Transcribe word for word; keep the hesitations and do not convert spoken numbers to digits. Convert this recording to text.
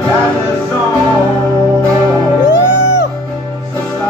As a song.